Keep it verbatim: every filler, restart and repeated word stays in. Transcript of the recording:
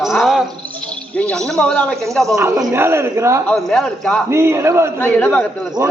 எங்க அண்ணன் மவளான கங்கா பவானி அவ மேல இருக்கிறா, அவ மேல இருக்கா, நீ இடபாகத்துல நான் இடபாகத்துல இருக்கேன்.